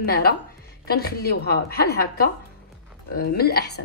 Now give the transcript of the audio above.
كنخليوها بحال هكا من الأحسن.